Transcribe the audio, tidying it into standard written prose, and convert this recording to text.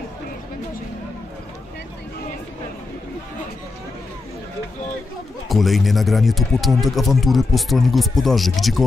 Kolejne nagranie to początek awantury po stronie gospodarzy, gdzie